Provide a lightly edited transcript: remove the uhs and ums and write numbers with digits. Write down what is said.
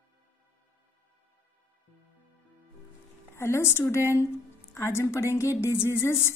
Hello student, आज हम पढ़ेंगे डिजीजेस।